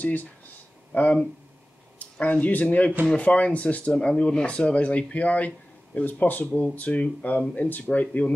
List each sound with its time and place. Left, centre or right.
0.0 s speech: left